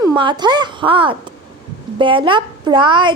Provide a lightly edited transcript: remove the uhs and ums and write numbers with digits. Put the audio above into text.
মাথায় হাত, বেলা প্রায়।